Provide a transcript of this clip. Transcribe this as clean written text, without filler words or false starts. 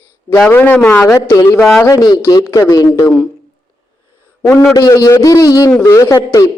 கவனமாக தெளிவாக நீ கேட்க வேண்டும். உன்னுடைய எதிரியின் வேகத்தை